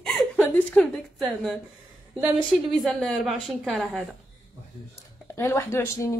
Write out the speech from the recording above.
ما غاديش تكون داك الثمن. لا ماشي لويزا 24 carats، هذا غير 21.